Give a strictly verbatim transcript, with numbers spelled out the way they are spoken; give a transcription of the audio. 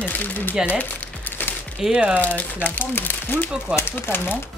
Une espèce de galette. Et euh, c'est la forme du poulpe quoi, totalement.